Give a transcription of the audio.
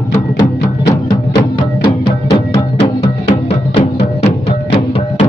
(no speech)